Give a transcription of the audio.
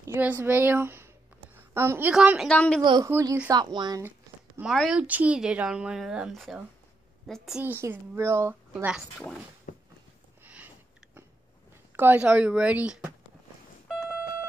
Enjoy this video. You comment down below who you thought won. Mario cheated on one of them, so let's see his real last one. Guys, are you ready?